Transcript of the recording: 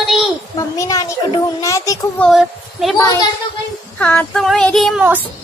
नहीं, मम्मी नानी को ढूंढना है। देखो वो मेरे भाई। हाँ तो मेरी मौसी।